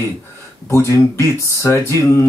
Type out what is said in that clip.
Будем биться один.